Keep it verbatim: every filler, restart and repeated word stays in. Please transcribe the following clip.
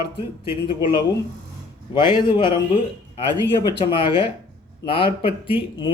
பார்த்து தெரிந்து கொள்ளவும். வயது வரம்பு அதிகபட்சமாக நாற்பத்தி மூன்று.